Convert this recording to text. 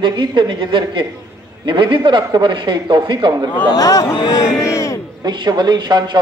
জিন্দেগিতে নিজেদেরকে নিবেদিত রাখতে পারে সেই তৌফিক আমাদেরকে দান। বিশ্ব বলি শান।